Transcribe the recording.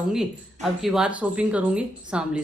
अब की बार शॉपिंग करूंगी शामली।